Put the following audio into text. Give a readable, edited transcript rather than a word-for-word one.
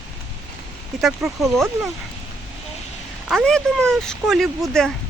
І так прохолодно. Але я думаю, в школі буде.